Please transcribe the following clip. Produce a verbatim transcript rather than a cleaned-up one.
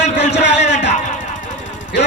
కొలుసు రాలేదంట.